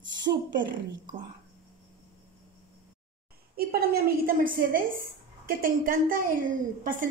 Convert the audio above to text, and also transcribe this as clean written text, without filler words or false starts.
Súper rico. Y para mi amiguita Mercedes, que te encanta el pastel.